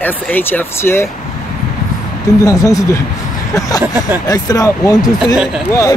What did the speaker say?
SHFC의 든든한 선수들. 엑스트라 1, 2, 3.